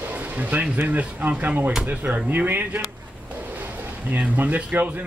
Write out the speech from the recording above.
and things in this oncoming week. This is our new engine, and when this goes in